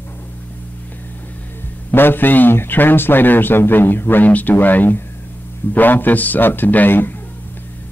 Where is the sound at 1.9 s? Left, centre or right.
Left.